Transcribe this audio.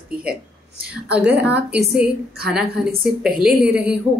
है। अगर आप इसे खाना खाने से पहले ले रहे हो।